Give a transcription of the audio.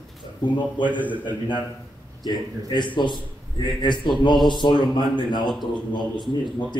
O sea, tú no puedes determinar que estos nodos solo manden a otros nodos míos. No.